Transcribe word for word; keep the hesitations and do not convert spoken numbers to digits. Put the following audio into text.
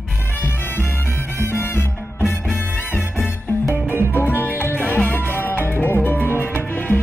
Una era.